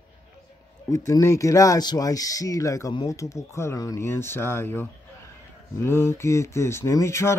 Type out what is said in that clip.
with the naked eye, so I see like a multiple color on the inside, yo. Look at this. Let me try